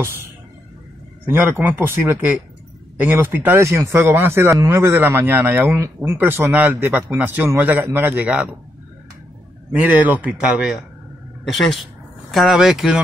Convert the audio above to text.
Señores, ¿cómo es posible que en el hospital de Cienfuegos van a ser las 9 de la mañana y aún un personal de vacunación no haya llegado? Mire el hospital, vea. Eso es cada vez que uno